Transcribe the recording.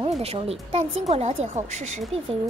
人的手里。但经过了解后，事实并非如。